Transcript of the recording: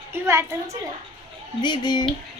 ई बात ছিল। দিদি।